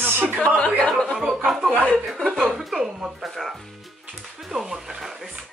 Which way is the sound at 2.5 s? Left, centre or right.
Centre.